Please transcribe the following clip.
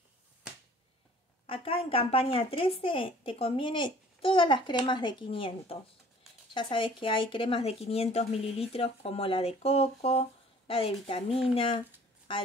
Acá en campaña 13 te conviene todas las cremas de 500. Ya sabes que hay cremas de 500 mililitros como la de coco, la de vitamina,